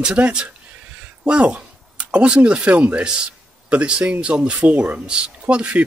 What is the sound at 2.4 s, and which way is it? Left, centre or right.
Speech, right.